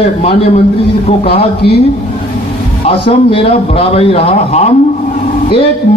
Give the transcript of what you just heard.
माननीय मंत्री जी को कहा कि असम मेरा बड़ा भाई रहा, हम एक।